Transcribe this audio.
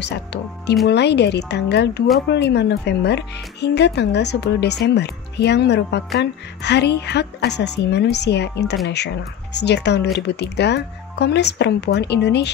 Dimulai dari tanggal 25 November hingga tanggal 10 Desember yang merupakan Hari Hak Asasi Manusia Internasional. Sejak tahun 2003, Komnas Perempuan Indonesia